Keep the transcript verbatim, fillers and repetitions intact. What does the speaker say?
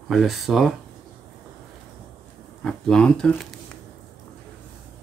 Olha só a planta.